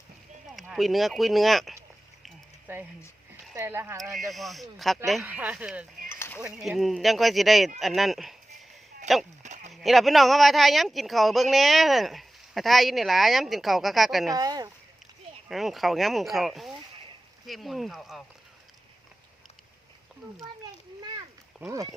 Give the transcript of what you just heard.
คุยเนื้อ คุยเนื้อ ใส่รหัสอันเจ้าของ คักเด้ กินจั่งค่อยสิได้อันนั้น จัง นี่ล่ะพี่น้องเขาว่าถ่ายยามกินข้าวเบิ่งแหน่ ซั่น ถ่ายอยู่นี่ล่ะ ยามกินข้าวคักๆ กันน่ะ ข้าวยามข้าว ที่หมุนเขาเอา